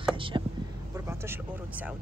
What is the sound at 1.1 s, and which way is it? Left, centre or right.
Speech, centre.